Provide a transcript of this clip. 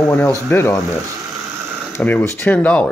One else bid on this. I mean, it was $10.